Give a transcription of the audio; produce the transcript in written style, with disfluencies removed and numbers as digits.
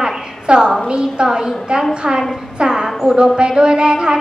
ตว์ 2. ดีต่อหญิงตั้งครรภ์ 3. อุดมไปด้วยแร่ธาตุ